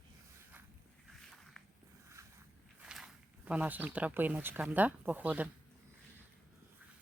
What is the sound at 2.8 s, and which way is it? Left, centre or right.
Speech, centre.